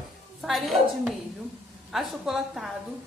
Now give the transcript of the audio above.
Farinha de milho, achocolatado.